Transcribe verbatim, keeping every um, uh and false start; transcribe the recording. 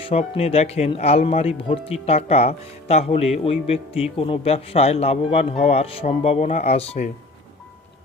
স্বপ্নে দেখেন আলমারি ভর্তি টাকা, তাহলে ওই ব্যক্তি কোনো ব্যবসায় লাভবান হওয়ার সম্ভাবনা আছে।